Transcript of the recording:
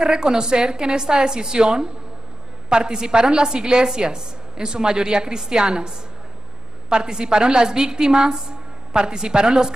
Reconocer que en esta decisión participaron las iglesias, en su mayoría cristianas, participaron las víctimas, participaron los